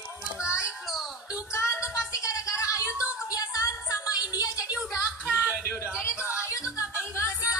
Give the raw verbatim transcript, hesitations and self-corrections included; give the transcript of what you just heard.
Oma baik loh. Tuh kan, tuh pasti gara-gara Ayu tuh kebiasaan sama India jadi udah akrab. Iya, dia udah akrab. Jadi tuh Ayu tuh gampang banget.